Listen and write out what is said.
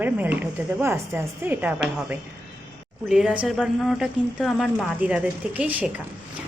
Melt হতে দেবো, আস্তে আস্তে এটা আবার হবে। কুলের আচার বানানোটা কিন্তু আমার মা দিদাদের থেকেই শেখা।